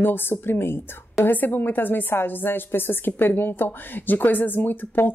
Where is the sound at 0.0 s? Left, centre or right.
Left.